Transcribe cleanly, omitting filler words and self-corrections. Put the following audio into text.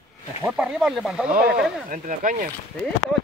Se fue para arriba levantando para la caña. Entre la caña. Sí, estaba.